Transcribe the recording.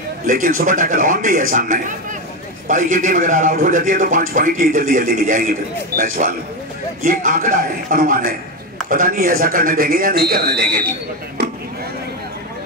लेकिन super tackle on भी है सामने। पाई की टीम अगर ऑल आउट हो जाती है तो 5 पॉइंट ये जल्दी जल्दी मिल जाएंगे फिर मैच वाले। ये आंकड़ा है, अनुमान है, पता नहीं ऐसा करने देंगे या नहीं करने देंगे टीम।